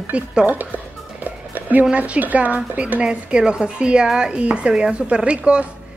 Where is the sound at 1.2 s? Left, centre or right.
Right.